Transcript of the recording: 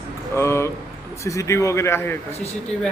CCTV वगैरे आहे का? CCTV.